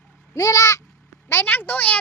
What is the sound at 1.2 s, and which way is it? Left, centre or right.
Speech, left.